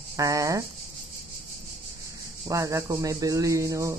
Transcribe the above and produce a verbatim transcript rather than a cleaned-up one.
Eh? Guarda com'è bellino.